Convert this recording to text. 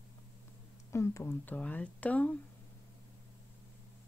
Un punto alto.